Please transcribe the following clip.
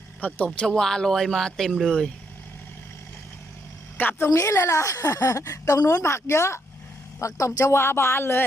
ผักตบชวาลอยมาเต็มเลย กลับตรงนี้เลยล่ะ ตรงนู้นผักเยอะ ผักตบชวาบานเลย